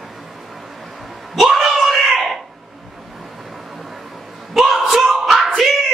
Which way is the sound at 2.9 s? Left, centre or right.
Centre.